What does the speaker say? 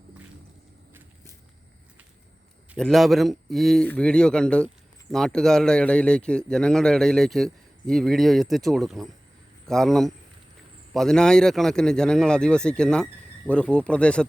എല്ലാവരും ഈ വീഡിയോ കണ്ട് നാട്ടുകാരുടെ ഇടയിലേക്ക്, ജനങ്ങളുടെ ഇടയിലേക്ക് ഈ വീഡിയോ എത്തിച്ചു കൊടുക്കണം. കാരണം പതിനായിരക്കണക്കിന് ജനങ്ങൾ അധിവസിക്കുന്ന ഒരു ഭൂപ്രദേശത്ത്.